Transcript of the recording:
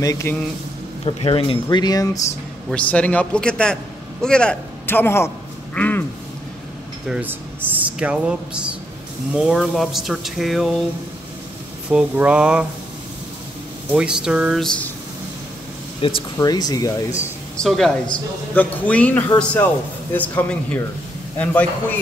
Preparing ingredients. We're setting up. Look at that. Look at that. Tomahawk. There's scallops, more lobster tail, foie gras, oysters. It's crazy, guys. So guys, the queen herself is coming here. And by queen,